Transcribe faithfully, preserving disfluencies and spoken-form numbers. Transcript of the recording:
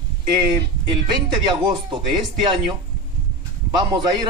Eh, el veinte de agosto de este año vamos a ir.